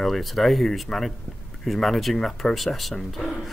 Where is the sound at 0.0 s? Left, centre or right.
Centre.